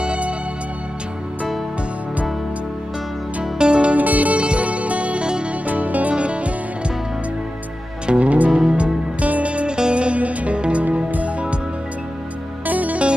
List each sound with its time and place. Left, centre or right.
0.0 s music: right
3.5 s music: right
3.9 s music: right
6.1 s music: right
8.1 s music: right
12.6 s music: right